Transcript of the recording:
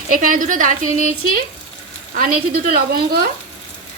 এখানে দুটো দারচিনি নিয়েছি, আর নিয়েছি দুটো লবঙ্গ।